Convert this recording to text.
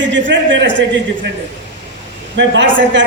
Different, मेरा state is different है। मैं भारत सरकार।